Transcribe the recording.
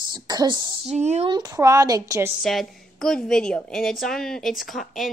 Consume Product just said, good video, and it's on.